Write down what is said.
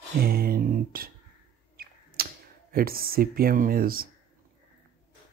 And its CPM is.